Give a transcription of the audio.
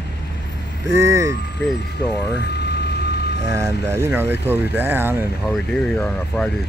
Big, big store. And, you know, they close down, and what we do here on a Friday